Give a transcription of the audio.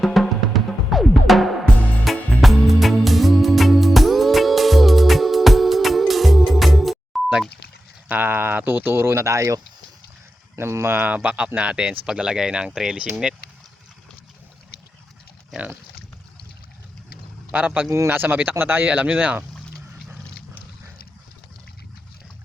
Tuturo na tayo ng mga backup natin sa paglalagay ng trellising net. Yan. Para pag nasa mabitak na tayo, alam niyo na.